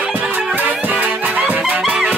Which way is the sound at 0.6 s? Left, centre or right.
Right.